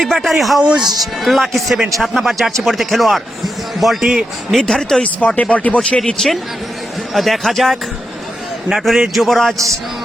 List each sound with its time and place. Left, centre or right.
0.0 s speech: centre
0.6 s speech: centre
1.2 s speech: centre
4.6 s speech: centre
5.0 s speech: left
6.2 s speech: centre
7.1 s speech: centre